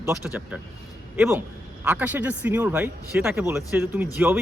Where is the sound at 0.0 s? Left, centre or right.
Centre.